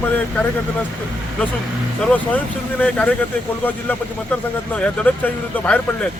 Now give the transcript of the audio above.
मध्ये कार्यकर्ते नसून सर्व स्वयंस्फूर्तीने कार्यकर्ते कोलगाव जिल्हा परिषद मतदारसंघातनं या दडपशाही विरुद्ध बाहेर पडले आहेत.